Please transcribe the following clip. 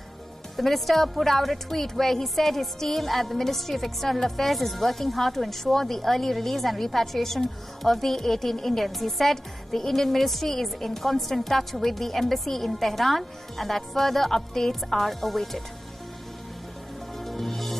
The minister put out a tweet where he said his team at the Ministry of External Affairs is working hard to ensure the early release and repatriation of the 18 Indians. He said the Indian ministry is in constant touch with the embassy in Tehran and that further updates are awaited.